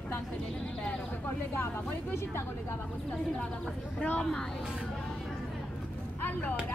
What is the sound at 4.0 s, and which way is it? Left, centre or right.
Speech, centre.